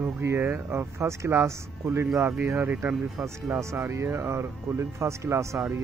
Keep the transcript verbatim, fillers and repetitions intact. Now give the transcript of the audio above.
हो गई है और first class cooling आ गई है, रिटर्न भी फर्स्ट क्लास आ रही है और cooling first class आ रही है।